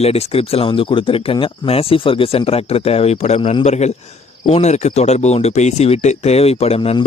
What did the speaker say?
டிஸ்கிரிப்ஷனில் வந்து கொடுத்துருக்கேங்க. மேசி Ferguson tractor தேவைப்படும் நண்பர்கள் ஓனருக்கு தொடர்பு கொண்டு பேசிவிட்டு தேவைப்படும் நண்பர்.